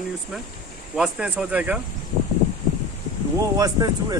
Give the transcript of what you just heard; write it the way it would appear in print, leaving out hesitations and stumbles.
उसमें वास्टेज हो जाएगा। वो वास्टेज जो।